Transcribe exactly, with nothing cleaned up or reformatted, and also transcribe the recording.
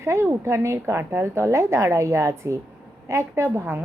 উঠানের কাঁঠাল তলায় দাঁড়াইয়া আছে। একটা ভাঙা।